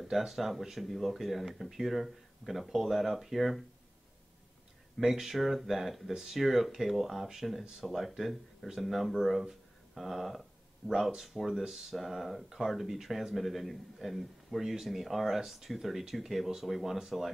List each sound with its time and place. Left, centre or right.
0.0 s speech: centre
4.9 s speech: centre